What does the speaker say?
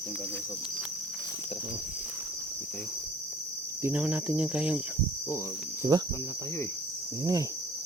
Yung gagawin sa tara. Dito tayo. Di naman natin yan kayang, Oo, diba? Saan na tayo eh. Yun nga eh.